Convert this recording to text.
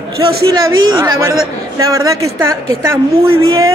Yo sí la vi y la verdad que está muy bien.